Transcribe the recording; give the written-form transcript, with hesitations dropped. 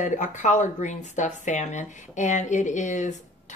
A collard green stuffed salmon, and it is